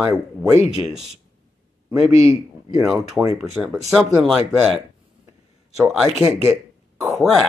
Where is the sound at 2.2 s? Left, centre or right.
Centre.